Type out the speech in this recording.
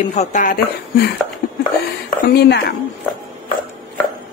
เข้าตาเด้ มันมีน้ำ